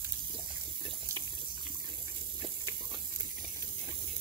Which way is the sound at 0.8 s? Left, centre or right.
Centre.